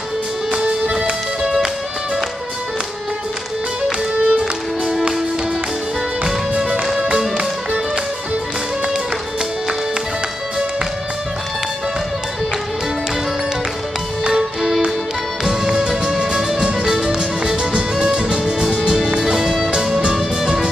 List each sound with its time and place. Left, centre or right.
0.5 s music: right
4.3 s music: centre
6.6 s music: centre
14.2 s music: centre
16.3 s music: centre